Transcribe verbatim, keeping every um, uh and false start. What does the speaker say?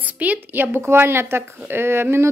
Спит, я буквально так э, минут.